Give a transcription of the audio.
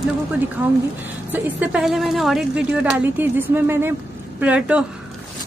लोगों को दिखाऊंगी। तो इससे पहले मैंने और एक वीडियो डाली थी जिसमें मैंने प्लेटो।